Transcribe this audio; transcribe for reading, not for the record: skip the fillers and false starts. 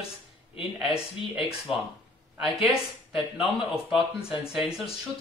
In SVX1. I guess that number of buttons and sensors should